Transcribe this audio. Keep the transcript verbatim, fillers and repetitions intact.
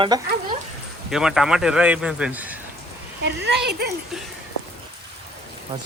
ఏమో టమాటా ఎర్ర అయిపోయింది ఫ్రెండ్స్. ఎర్ర అయితే.